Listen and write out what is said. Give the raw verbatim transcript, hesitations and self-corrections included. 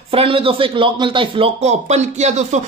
Front में दोस्तों एक लॉक मिलता है, इस लॉक को ओपन किया दोस्तों।